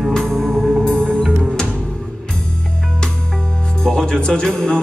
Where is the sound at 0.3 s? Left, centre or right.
Centre.